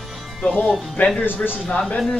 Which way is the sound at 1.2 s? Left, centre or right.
Left.